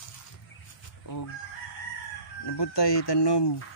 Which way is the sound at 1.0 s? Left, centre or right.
Left.